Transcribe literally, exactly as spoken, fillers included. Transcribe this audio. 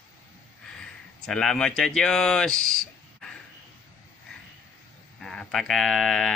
Salamat sa Diyos. Napaka